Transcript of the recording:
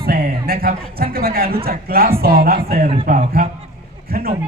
แซนะครับท่านกรรมการรู้จักละซอละแซหรือเปล่าครับ ขนม